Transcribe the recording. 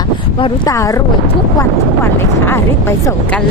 วรุตารวยทุกวันทุกวันเลยค่ะ รีบไปส่งกัน